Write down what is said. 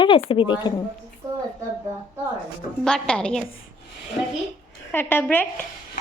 Recipe দেখে নিন। Butter, yes. এটা ব্রেড।